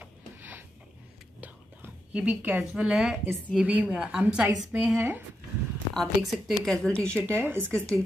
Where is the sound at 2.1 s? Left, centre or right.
Centre.